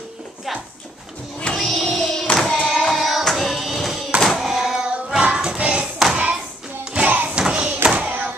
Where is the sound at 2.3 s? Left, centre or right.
Centre.